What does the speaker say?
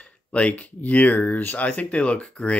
like years. I think they look great.